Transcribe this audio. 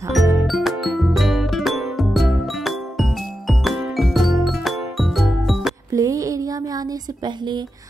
था। Play area में आने से पहले।